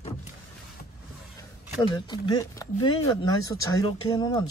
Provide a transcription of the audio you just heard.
なんで、ベが内装茶色系のなんで。